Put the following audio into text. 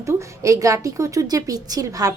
এই গাটি কচুর যে পিচ্ছিল ভাব।